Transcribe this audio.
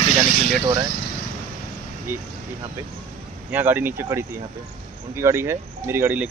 जाने के लिए लेट हो रहा है। ये यहाँ पे, यहाँ गाड़ी नीचे खड़ी थी, यहाँ पे उनकी गाड़ी है, मेरी गाड़ी लेके।